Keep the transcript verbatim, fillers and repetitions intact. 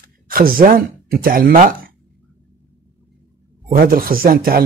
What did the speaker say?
خزان نتاع الماء، وهذا الخزان تاع.